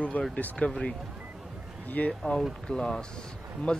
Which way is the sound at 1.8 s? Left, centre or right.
Left.